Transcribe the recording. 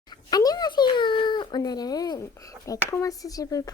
안녕하세요. 오늘은 맥포머스 집을.